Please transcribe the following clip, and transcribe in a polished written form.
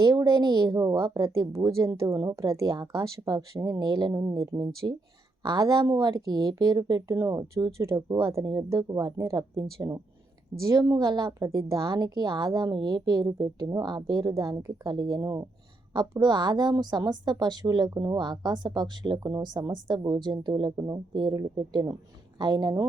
దేవుడైన యెహోవా ప్రతి భూజంతువును, ప్రతి ఆకాశపక్షిని నేల నుండి నిర్మించి, ఆదాము వాటికి ఏ పేరు పెట్టునో చూచుటకు అతని యొద్దకు వాటిని రప్పించెను. జీవము గల ప్రతి దానికి ఆదాము ఏ పేరు పెట్టెనో ఆ పేరు దానికి కలిగెను. అప్పుడు ఆదాము సమస్త పశువులకును, ఆకాశ పక్షులకును, సమస్త భూజంతువులకును పేరులు పెట్టెను. అయినను.